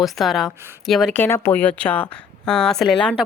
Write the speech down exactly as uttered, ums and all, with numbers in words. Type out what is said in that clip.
పోస్తారా, ఎవరికైనా పోయొచ్చా, అసలు ఎలాంటి?